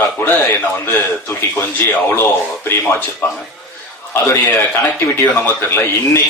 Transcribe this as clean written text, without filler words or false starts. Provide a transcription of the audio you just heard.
கூட என்னை வந்து தூக்கி கொஞ்சி அவ்வளோ பிரியமா வச்சிருப்பாங்க. அதோடைய கனெக்டிவிட்டியோ நம்ம தெரியல. இன்னைக்கு.